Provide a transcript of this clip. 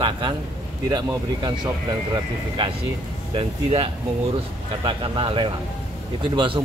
Tidak memberikan sop dan gratifikasi dan tidak mengurus katakanlah lelang. Itu di bawah.